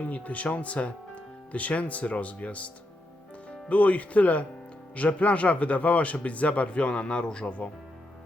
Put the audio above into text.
Tysiące tysięcy rozgwiazd. Było ich tyle, że plaża wydawała się być zabarwiona na różowo.